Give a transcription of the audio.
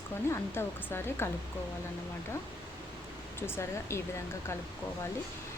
అంతా ఒకసారి కలుపుకోవాలన్నమాట. చూసారుగా, ఈ విధంగా కలుపుకోవాలి.